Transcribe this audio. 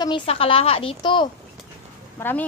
Kami sa Kalaha dito. Marami.